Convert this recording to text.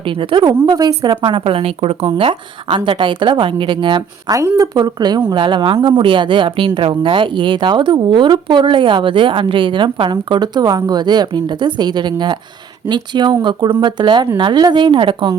அப்படின்றது ரொம்பவே சிறப்பான பலனை கொடுக்குங்க. அந்த டயத்தில் வாங்கிடுங்க. 5 பொருட்களையும் உங்களால் வாங்க முடியாது அப்படின்றவங்க ஏதாவது ஒரு பொருளையாவது அன்றைய தினம் பணம் கொடுத்து வாங்குவது அப்படின்றது செய்திடுங்க. நிச்சயம் உங்கள் குடும்பத்தில் நல்லதே நடக்குங்க.